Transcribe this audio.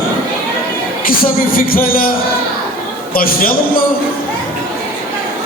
Kısa bir fikrayla başlayalım mı?